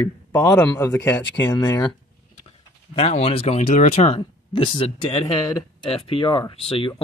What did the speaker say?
Bottom of the catch can there, that one is going to the return. This is a deadhead FPR, so you